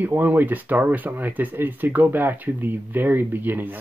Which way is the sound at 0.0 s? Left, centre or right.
Right.